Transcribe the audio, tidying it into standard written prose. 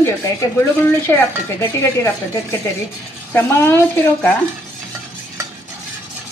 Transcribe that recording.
घेवका एके गुळू गुळूशे राबता ते गटी गटी राबता तेतके तरी समा फिरोवका.